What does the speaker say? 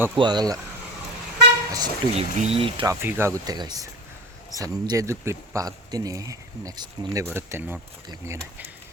ಹೋಗೋಕ್ಕೂ ಆಗಲ್ಲ, ಅಷ್ಟು heavy traffic ಆಗುತ್ತೆ ಗೈಸ್. ಸಂಜೆದು ಕ್ಲಿಪ್ ಹಾಕ್ತೀನಿ, ನೆಕ್ಸ್ಟ್ ಮುಂದೆ ಬರುತ್ತೆ, ನೋಡ್ಬೋದು ಹೆಂಗೇನೆ.